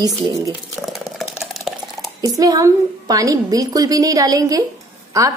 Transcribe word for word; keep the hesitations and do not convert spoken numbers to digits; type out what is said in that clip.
Piece लेंगे। इसमें हम पानी बिल्कुल भी नहीं डालेंगे। आप।